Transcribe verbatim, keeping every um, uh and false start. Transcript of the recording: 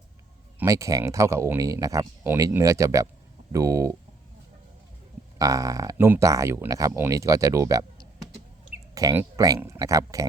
ไม่แข็งเท่ากับองค์นี้นะครับ องค์นี้เนื้อจะแบบดู นุ่มตาอยู่นะครับ องค์นี้ก็จะดูแบบ แข็งแกร่งนะครับแข็ง